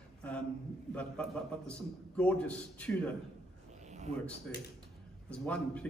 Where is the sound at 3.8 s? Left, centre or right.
Right.